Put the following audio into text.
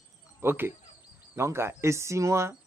Ok. Donc esi wa.